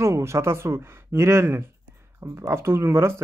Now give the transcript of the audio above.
Жол, шатасу нереально. Автобуспен барасыздар.